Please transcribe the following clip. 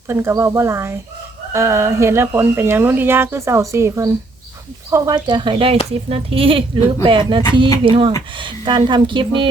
เพิ่นก็เว้าบ่หลาย เหตุและผลเป็นหยังนนทิยาคือเซาซี่เพิ่น เพราะว่าจะให้ได้10นาทีหรือ8นาทีพี่น้อง การทำคลิปนี่